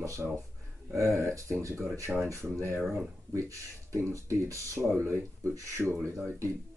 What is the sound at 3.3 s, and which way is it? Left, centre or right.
Speech, right.